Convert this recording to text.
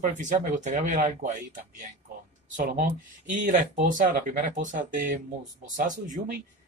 Superficial, me gustaría ver algo ahí también con Solomon y la esposa, la primera esposa de Mozasu, Yumi.